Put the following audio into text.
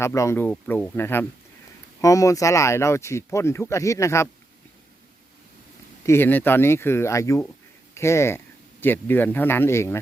ครับลองดูปลูกนะครับ ฮอร์โมนสาหร่ายเราฉีดพ่นทุกอาทิตย์นะครับ ที่เห็นในตอนนี้คืออายุแค่7 เดือนเท่านั้นเองนะ